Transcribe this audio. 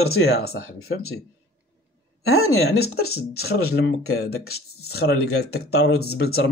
درتيها صاحبي، فهمتي؟ هانيه يعني تقدر تخرج لامك داك الصخرة اللي قالت لك طارو الزبل.